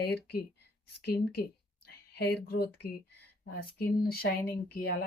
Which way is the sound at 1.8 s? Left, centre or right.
Left.